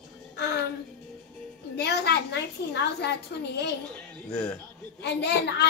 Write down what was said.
They was at 19, I was at 28. Yeah. And then I